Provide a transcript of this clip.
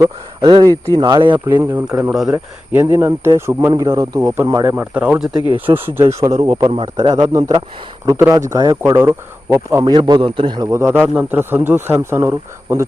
ಅದೇ ರೀತಿ ನಾಳೆಯ ಪ್ಲೇಯಿಂಗ್ 11 ಕಡೆ ನೋಡೋದ್ರೆ, ಎಂದಿನಂತೆ ಶುಭ್ಮನ್ ಗಿಲ್ ಅವರಂತೂ ಓಪನ್ ಮಾಡೇ ಮಾಡ್ತಾರೆ. ಅವ್ರ ಜೊತೆಗೆ ಯಶಸ್ವಿ ಜೈಸ್ವಾಲ್ ಅವರು ಓಪನ್ ಮಾಡ್ತಾರೆ. ಅದಾದ ನಂತರ ಋತುರಾಜ್ ಗಾಯಕ್ವಾಡ್ ಅವರು ಇರ್ಬೋದು ಅಂತಲೇ ಹೇಳ್ಬೋದು. ಅದಾದ ನಂತರ ಸಂಜು ಸ್ಯಾಮ್ಸನ್ ಅವರು ಒಂದು.